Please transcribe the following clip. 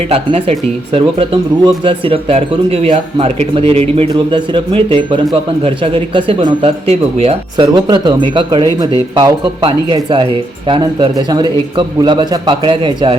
टाकण्यासाठी सर्वप्रथम रूह अफजा सिरप तयार करून घेऊया. मार्केटमध्ये रेडीमेड रूह अफजा सिरप मिळते, परंतु आपण घरच्या घरी कसे बनवतात ते बघूया. सर्वप्रथम एका कढईमध्ये पाव कप पाणी घ्यायचं आहे. त्यानंतर त्याच्यामध्ये 1 कप गुलाबाच्या पाकळ्या घ्यायच्या.